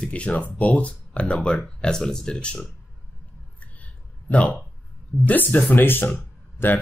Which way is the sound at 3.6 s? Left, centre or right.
Left.